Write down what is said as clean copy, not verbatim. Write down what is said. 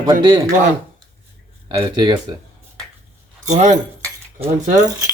Party. বহান। আচ্ছা, ঠিক আছে। বহান, খেলাম স্যার।